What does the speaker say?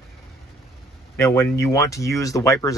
Now, when you want to use the wipers